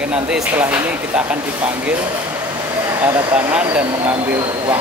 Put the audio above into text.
Nanti setelah ini kita akan dipanggil tanda tangan dan mengambil uang.